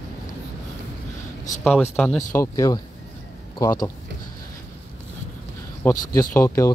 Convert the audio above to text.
С правой стороны 41 квартал. Вот где 41.